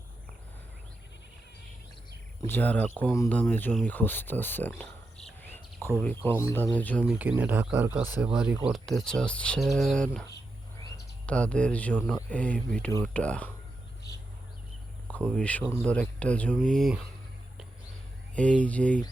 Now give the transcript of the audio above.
যারা কম দামে জমি খুঁজতেছেন, খুবই কম দামে জমি কিনে ঢাকার কাছে বাড়ি করতে চাচ্ছেন, তাদের জন্য এই ভিডিওটা। খুবই সুন্দর একটা জমি। এই যে।